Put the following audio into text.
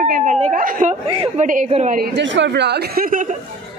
पहले का, बट एक और बारी just for vlog.